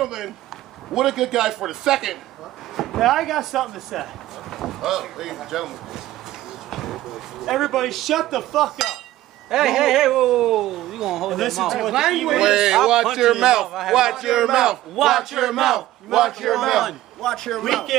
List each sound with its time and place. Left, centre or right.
0.0 s speech: centre
3.0 s speech: centre
6.7 s a sound: centre
7.4 s speech: centre
9.5 s speech: centre
11.3 s speech: centre
11.9 s a man's voice: centre
13.7 s speech: centre
13.9 s a man's voice: centre
17.2 s a man's voice: centre
17.6 s speech: centre